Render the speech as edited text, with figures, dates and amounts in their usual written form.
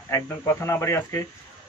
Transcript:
একদম কথা না বাড়িয়ে আজকে।